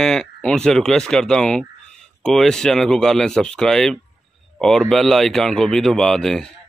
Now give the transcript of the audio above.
मैं उनसे रिक्वेस्ट करता हूँ को इस चैनल को कर लें सब्सक्राइब और बेल आइकन को भी दबा दें।